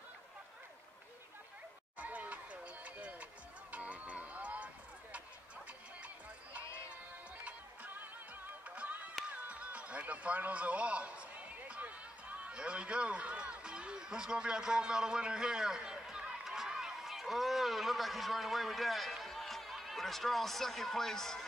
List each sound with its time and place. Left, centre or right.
2.0 s a sound: right
3.7 s music: right
7.4 s music: right; by 21.5 s centre